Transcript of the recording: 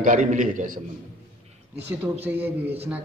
जानकारी मिली है क्या इस संबंध में? निश्चित रूप से ये विवेचना।